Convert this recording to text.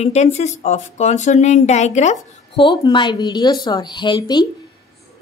Sentences of consonant digraph. Hope my videos are helping.